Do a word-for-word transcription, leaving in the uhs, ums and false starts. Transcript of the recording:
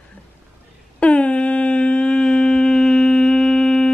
Mm.